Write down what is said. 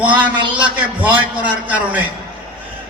মহান আল্লাহকে ভয় করার কারণে।